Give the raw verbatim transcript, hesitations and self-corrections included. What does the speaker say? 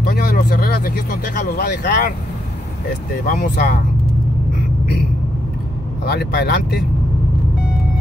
Toño de los Herreras de Houston, Texas los va a dejar. Este, vamos a, a darle para adelante.